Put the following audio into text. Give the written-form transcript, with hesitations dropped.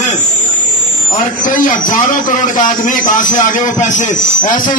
हैं और कई हजारों करोड़ का आदमी कहां से आगे वो पैसे ऐसे।